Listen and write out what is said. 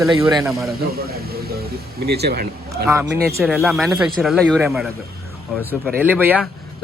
ಎಲ್ಲ ಇವರೇನ ಮಾಡೋದು? Miniature hand. ಹಾಂ, ಮಿನಿಯೇಚರ್ ಎಲ್ಲ ಮ್ಯಾನುಫ್ಯಾಕ್ಚರ್ ಎಲ್ಲ ಇವರೇ ಮಾಡೋದು. ಓ ಸೂಪರ್. ಎಲ್ಲಿ ಭಯ್ಯ?